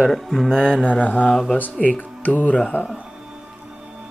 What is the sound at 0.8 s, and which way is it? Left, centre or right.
Mantra, left.